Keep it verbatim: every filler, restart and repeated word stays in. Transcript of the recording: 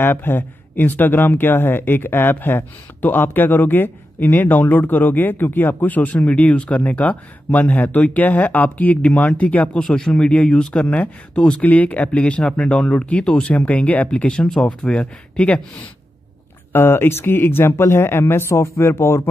App है, Instagram क्या है, एक ऐप है। तो आप क्या करोगे, इन्हें डाउनलोड करोगे क्योंकि आपको social media use करने का मन है। तो क्या है, आपकी एक डिमांड थी कि आपको social media use करना है, तो उसके लिए एक एप्लीकेशन आपने डाउनलोड की, तो उसे हम कहेंगे एप्लीकेशन सॉफ्टवेयर। ठीक है, इसकी एग्जांपल है M S software, power.